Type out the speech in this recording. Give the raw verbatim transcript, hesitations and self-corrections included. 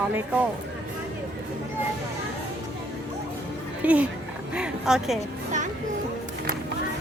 เลโก้ พี่ โอเค Danke.